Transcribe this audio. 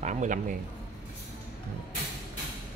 85.000.